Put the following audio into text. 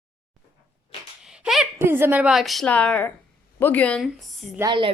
Hepinize merhaba arkadaşlar. Bugün sizlerle